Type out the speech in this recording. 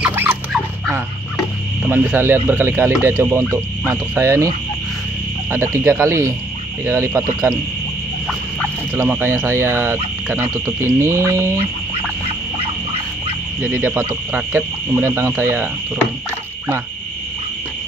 Nah, teman bisa lihat berkali-kali dia coba untuk matuk saya nih. Ada tiga kali patukan. Itulah makanya saya kadang tutup ini. Jadi dia patuk raket, kemudian tangan saya turun. Nah.